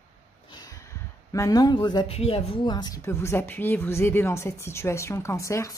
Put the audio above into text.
Maintenant, vos appuis à vous, hein, ce qui peut vous appuyer, vous aider dans cette situation cancer,